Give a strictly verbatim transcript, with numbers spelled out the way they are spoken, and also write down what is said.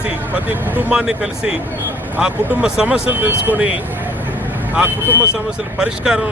ప్రతి కుటుంబాన్ని కలిసి ఆ కుటుంబ సమస్యలు తెలుసుకొని ఆ కుటుంబ సమస్యల పరిష్కారం.